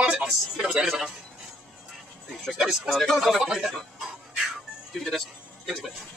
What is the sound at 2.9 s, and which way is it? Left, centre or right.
Speech, centre.